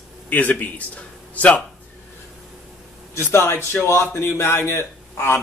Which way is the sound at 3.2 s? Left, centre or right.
Left.